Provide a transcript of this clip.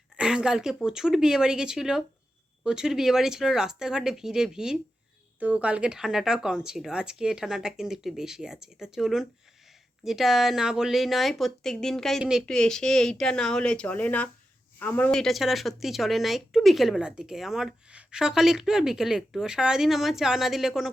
কালকে প্রচুর বিয়েবাড়ি গেছিলো, প্রচুর বিয়েবাড়ি ছিল, রাস্তাঘাটে ভিড়ে ভিড়। তো কালকে ঠান্ডাটাও কম ছিল, আজকে ঠান্ডাটা কিন্তু একটু বেশি আছে। তা চলুন, যেটা না বললেই নয়, প্রত্যেক দিনকাই দিন একটু এসে এইটা না হলে চলে না আমার, এটা ছাড়া সত্যিই চলে না। একটু বিকেলবেলার দিকে, আমার সকালে একটু আর বিকেলে একটু, সারাদিন আমার চা না দিলে কোনো।